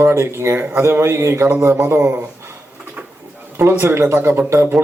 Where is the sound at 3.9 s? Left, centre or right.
Right.